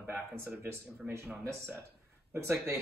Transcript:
Back instead of just information on this set. Looks like they